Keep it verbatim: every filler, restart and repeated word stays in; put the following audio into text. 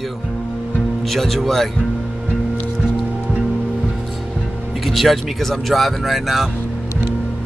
You. Judge away. You can judge me because I'm driving right now.